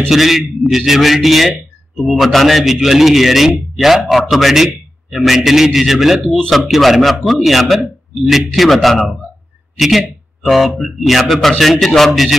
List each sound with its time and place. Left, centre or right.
0.1 s a man's voice: centre